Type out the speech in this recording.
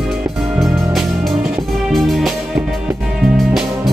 (no speech)